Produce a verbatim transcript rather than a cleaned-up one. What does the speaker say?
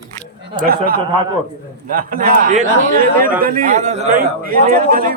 દશરથ ઠાકોર. એ કઈ?